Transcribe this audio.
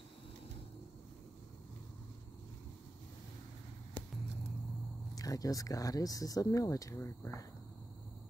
I guess Goddess is a military brat.